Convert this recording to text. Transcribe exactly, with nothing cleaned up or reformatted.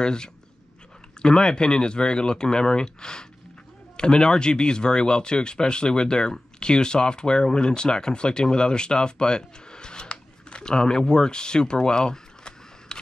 Is, in my opinion, is very good looking memory. I mean, R G B is very well too, especially with their Q software when it's not conflicting with other stuff, but um, it works super well.